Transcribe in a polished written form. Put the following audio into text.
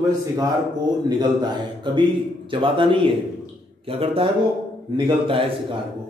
वह शिकार को निगलता है, कभी चबाता नहीं है। क्या करता है वो? निगलता है शिकार को।